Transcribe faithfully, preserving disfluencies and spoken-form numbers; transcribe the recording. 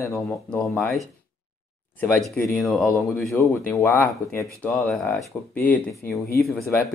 Normais. Você vai adquirindo ao longo do jogo, tem o arco, tem a pistola, a escopeta, enfim, o rifle, você vai.